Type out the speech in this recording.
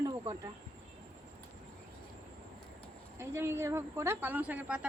নেবো কটা। এই যে আমি এভাবে করে পালং শাকের পাতা।